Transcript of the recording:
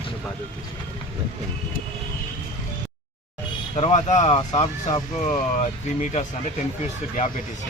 బాధ్యత తీసుకుంటాం. తర్వాత షాప్ షాప్కు 3 మీటర్స్ అంటే 10 ఫీట్స్ గ్యాప్ పెట్టేసి.